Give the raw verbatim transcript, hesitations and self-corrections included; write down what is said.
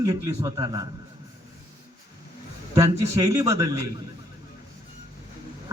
घेतली स्वतःला, त्यांची शैली बदलली.